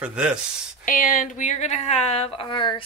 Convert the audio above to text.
For this. And we are going to have our